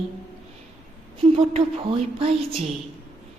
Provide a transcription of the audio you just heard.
বড্ড ভয় পাই যে।